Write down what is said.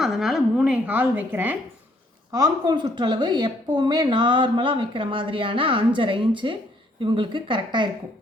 அதனால் 3.25 வைக்கிறேன். ஆம்கோல் சுற்றளவு எப்போவுமே நார்மலாக வைக்கிற மாதிரியான 5.5 இன்ச்சு இவங்களுக்கு கரெக்டாக இருக்கும்.